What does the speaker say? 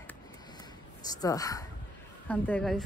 ちょっと反対側です。